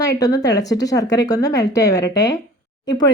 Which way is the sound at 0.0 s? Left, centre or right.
Centre.